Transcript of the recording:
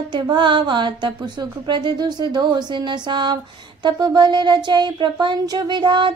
भावा, तप सुख प्रद दुस दोष नसावा। तप बल रचई प्रपंच विधाता।